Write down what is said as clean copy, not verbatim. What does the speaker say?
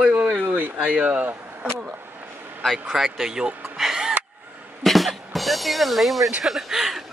Wait. Hold on. I cracked the yolk. That's even lamer.